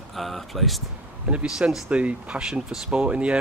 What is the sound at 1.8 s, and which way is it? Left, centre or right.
Speech, right.